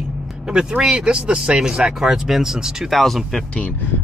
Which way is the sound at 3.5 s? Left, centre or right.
Left.